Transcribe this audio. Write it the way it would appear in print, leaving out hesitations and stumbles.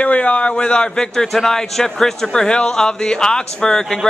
Here we are with our victor tonight, Chef Christopher Hill of the Oxford.